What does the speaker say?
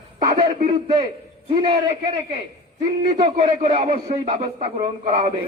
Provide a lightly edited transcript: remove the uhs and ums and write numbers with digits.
তাদের বিরুদ্ধে চিনে রেখে রেখে চিহ্নিত করে করে অবশ্যই ব্যবস্থা গ্রহণ করা হবে।